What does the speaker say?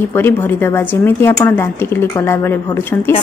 ଏହିପରି ଭରିଦେବା, ଯେମିତି ଆପଣ ଦାନ୍ତିକିଲି କଲାବେଳେ ଭରୁଛନ୍ତି।